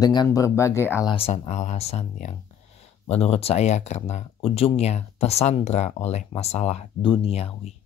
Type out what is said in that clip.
Dengan berbagai alasan-alasan yang menurut saya karena ujungnya tersandra oleh masalah duniawi.